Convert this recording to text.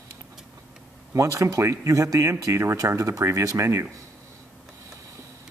Once complete, you hit the M key to return to the previous menu.